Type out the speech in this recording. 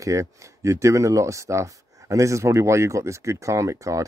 here. You're doing a lot of stuff. And this is probably why you got this good karmic card.